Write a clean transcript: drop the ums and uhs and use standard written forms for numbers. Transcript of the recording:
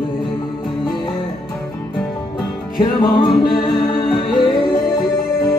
Yeah. Come on down, yeah.